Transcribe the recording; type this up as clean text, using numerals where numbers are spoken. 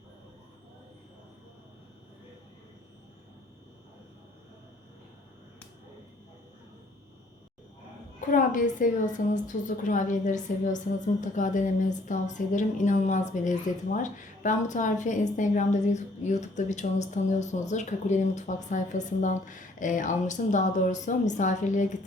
Kurabiye seviyorsanız, tuzlu kurabiyeleri seviyorsanız mutlaka denemenizi tavsiye ederim. İnanılmaz bir lezzeti var. Ben bu tarifi Instagram'da ve YouTube'da birçoğunuz tanıyorsunuzdur. Kakuleli Mutfak sayfasından almıştım. Daha doğrusu misafirliğe gittim.